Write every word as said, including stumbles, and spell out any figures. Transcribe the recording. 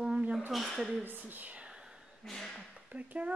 Bientôt installés aussi. Placard.